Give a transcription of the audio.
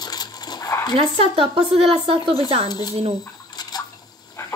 L'assalto al posto dell'assalto pesante, se no.